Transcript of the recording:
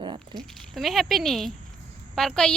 রাত্রে। তুমি হ্যাপি নি? পার্ক?